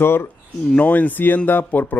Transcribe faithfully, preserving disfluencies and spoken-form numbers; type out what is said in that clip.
No encienda por